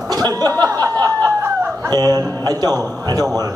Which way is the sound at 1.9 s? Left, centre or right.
Right.